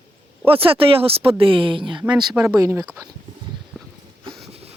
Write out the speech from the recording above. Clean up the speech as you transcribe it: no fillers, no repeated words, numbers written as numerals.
Оце то я господиня. Менше барабої не викопані.